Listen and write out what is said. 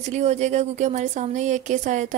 Easily हो जाएगा, क्योंकि हमारे सामने ही एक केस आया था।